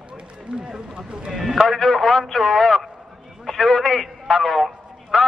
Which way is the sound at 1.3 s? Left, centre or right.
Centre.